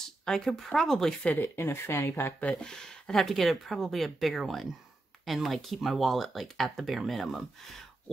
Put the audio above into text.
I could probably fit it in a fanny pack, but I'd have to get probably a bigger one and like keep my wallet like at the bare minimum.